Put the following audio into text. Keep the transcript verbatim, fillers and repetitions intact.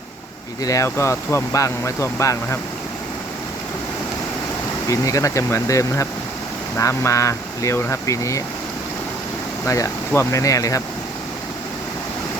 ปีที่แล้วก็ท่วมบ้างไม่ท่วมบ้างนะครับ ปีนี้ก็น่าจะเหมือนเดิมนะครับ น้ำมาเร็วนะครับ ปีนี้ น่าจะท่วมแน่ๆเลยครับ